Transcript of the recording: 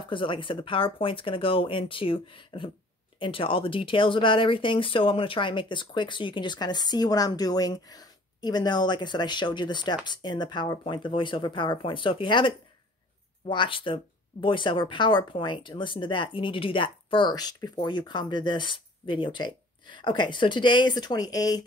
Because like I said, the PowerPoint's going to go into all the details about everything. So I'm going to try and make this quick so you can just kind of see what I'm doing, even though, like I said, I showed you the steps in the PowerPoint, the voiceover PowerPoint. So if you haven't watched the voiceover PowerPoint and listened to that, you need to do that first before you come to this videotape. Okay, so today is the 28th.